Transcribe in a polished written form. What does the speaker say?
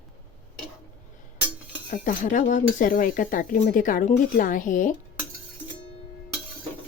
आता हा रवा मी सर्व एका ताटलीमध्ये काढून घेतला आहे.